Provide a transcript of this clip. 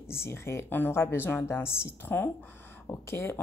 On aura besoin d'un citron, ok.